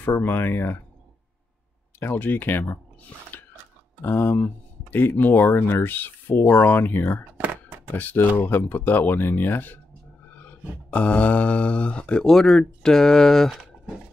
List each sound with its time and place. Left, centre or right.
0.0 s speech: left
2.0 s speech: left
4.0 s speech: left
7.3 s a sound: right
7.9 s speech: left
10.3 s mantra: left
12.3 s speech: centre